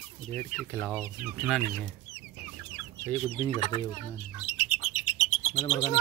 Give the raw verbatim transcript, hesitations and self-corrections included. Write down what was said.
बैठ के खिलाओ, उठना नहीं है। सही कुछ भी नहीं करते, ये उठना नहीं है। मतलब मुर्गा नहीं।